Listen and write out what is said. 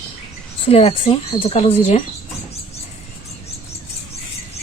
ছুলে রাখছি, এই যে কালো জিরে।